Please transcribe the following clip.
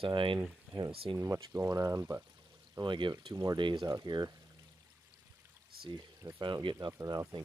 Sign, haven't seen much going on, but I'm gonna give it 2 more days out here. See if I don't get nothing, I'll think.